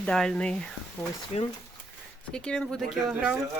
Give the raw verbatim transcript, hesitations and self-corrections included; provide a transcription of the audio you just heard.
Ідеальний. Ось він. Скільки він буде кілограм?